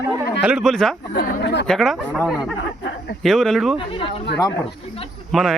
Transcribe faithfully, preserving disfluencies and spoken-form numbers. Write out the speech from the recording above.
అల్లుడు పోలీసా? ఎక్కడ? ఏ ఊరు అల్లుడు? రాంపురం. మన.